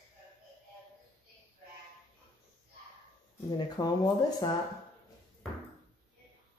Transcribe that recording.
I'm going to comb all this up.